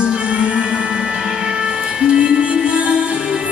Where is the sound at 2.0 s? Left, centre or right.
Right.